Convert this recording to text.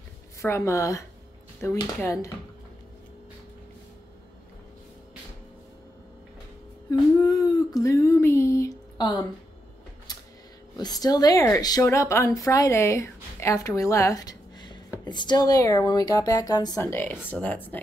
From the weekend. Ooh, gloomy. Was still there. It showed up on Friday after we left. It's still there when we got back on Sunday, so that's nice.